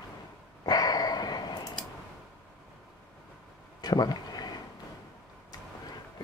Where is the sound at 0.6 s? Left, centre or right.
Left.